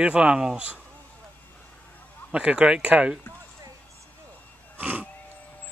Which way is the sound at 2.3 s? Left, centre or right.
Centre.